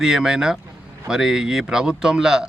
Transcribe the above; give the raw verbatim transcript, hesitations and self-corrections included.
ఏమైనా మరి ఈ ప్రభుత్వంలో.